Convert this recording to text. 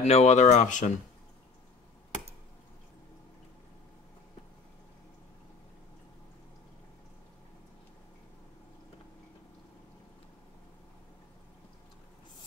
No other option.